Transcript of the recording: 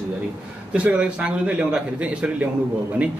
त्यसले गर्दाखेरि साँघुरिँदै ल्याउँदाखेरि चाहिँ यसरी ल्याउनु भयो भने।